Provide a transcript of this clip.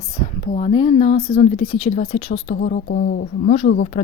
Плани на сезон 2026 року, можливо,